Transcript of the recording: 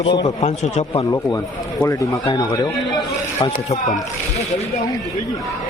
Super 556 Lokwan, ક્વોલિટીમાં કાંઈ ન કર્યો, 556.